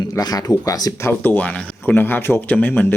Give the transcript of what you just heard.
ราคาถูกกว่า 10 เท่าตัวนะคุณภาพโช้คจะไม่เหมือนเดิม